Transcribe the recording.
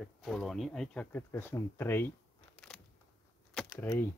Colonii. Aici cred că sunt 3.